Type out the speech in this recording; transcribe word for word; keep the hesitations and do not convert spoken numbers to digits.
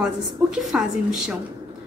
Rosas, o que fazem no chão?